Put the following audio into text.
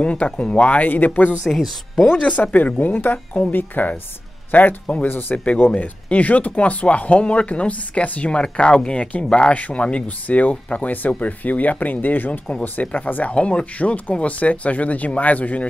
Com why e depois você responde essa pergunta com because. Certo? Vamos ver se você pegou mesmo. E junto com a sua homework, não se esqueça de marcar alguém aqui embaixo, um amigo seu, para conhecer o perfil e aprender junto com você, para fazer a homework junto com você. Isso ajuda demais o Junior.